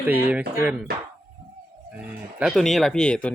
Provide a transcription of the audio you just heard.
ตีไม่ขึ้น แล้วตัวนี้ล่ะพี่ตัว